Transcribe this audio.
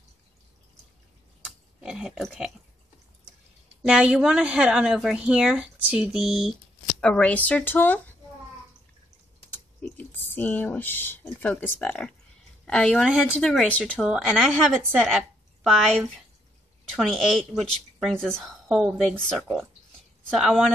And hit OK. Now you want to head on over here to the eraser tool. You can see, I wish it'd focus better. You want to head to the eraser tool, and I have it set at 528, which brings this whole big circle. So I want